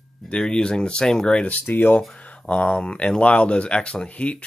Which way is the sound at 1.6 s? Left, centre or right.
Left.